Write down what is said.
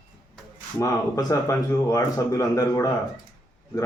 మా ఉప సర్పంచ్, వార్డు సభ్యులందరూ కూడా.